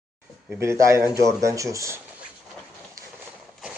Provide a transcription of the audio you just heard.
Bibili tayo ng Jordan shoes.